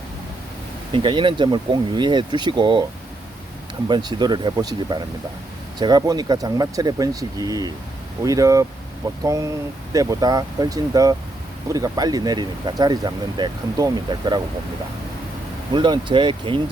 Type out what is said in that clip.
그러니까 이런 점을 꼭 유의해 주시고 한번 시도를 해 보시기 바랍니다. 제가 보니까 장마철의 번식이 오히려 보통 때보다 훨씬 더 뿌리가 빨리 내리니까 자리 잡는데 큰 도움이 될 거라고 봅니다. 물론 제 개인.